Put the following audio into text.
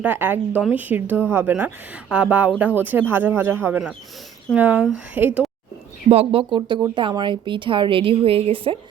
একদমই সিদ্ধ হবে না বা ওটা হচ্ছে ভাজা ভাজা হবে না। এই তো বক বক করতে করতে আমার এই পিঠা রেডি হয়ে গেছে।